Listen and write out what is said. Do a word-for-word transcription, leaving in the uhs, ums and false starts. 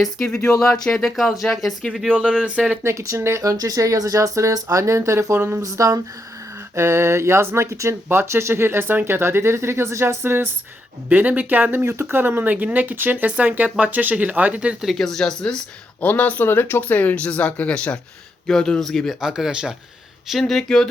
Eski videolar şeyde kalacak. Eski videoları seyretmek için de önce şey yazacaksınız. Annenin telefonumuzdan e, yazmak için Bahçeşehir Esenkent I D Elektrik yazacaksınız. Benim bir kendim YouTube kanalına girmek için Esenkent Bahçeşehir I D Elektrik yazacaksınız. Ondan sonra da çok sevineceğiz arkadaşlar. Gördüğünüz gibi arkadaşlar. Şimdilik gördüğünüz